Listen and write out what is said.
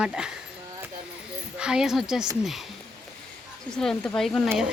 ఆయాసం వచ్చేస్తుంది. చూసారా ఎంత పైకి ఉన్నాయో.